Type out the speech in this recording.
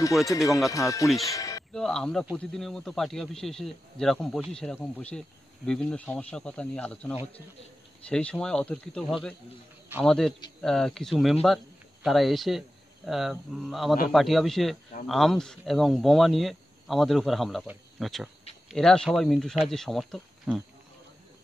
করেছে দেগঙ্গা থানার পুলিশ। তো আমরা প্রতিদিনের মতো পার্টি অফিসে এসে যেরকম বসি সেরকম বসে বিভিন্ন সমস্যার কথা নিয়ে আলোচনা হচ্ছিল। সেই সময় অতর্কিতভাবে আমাদের কিছু মেম্বার তারা এসে আমাদের পার্টি অফিসে আর্মস এবং বোমা নিয়ে আমাদের উপর হামলা করে। আচ্ছা। এরা সবাই মিন্টু সাহায্যের সমর্থক।